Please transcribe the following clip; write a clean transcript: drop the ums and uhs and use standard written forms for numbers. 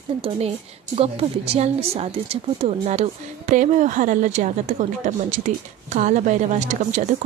ప్రయత్నంతోనే గొప్ప విజయాలను సాధించబోతూ ఉన్నారు. ప్రేమ వ్యవహారాల్లో జాగ్రత్తగా ఉండటం మంచిది. కాలభైరవాష్టకం చదువుకో.